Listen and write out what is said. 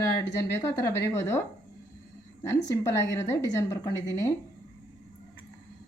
Design ಬೇಕೋ ಆ ಥರ ಬರಿಬೋದು. ನಾನು ಸಿಂಪಲ್ ಆಗಿರೋದೇ ಡಿಸೈನ್ ಬರ್ಕೊಂಡಿದ್ದೀನಿ.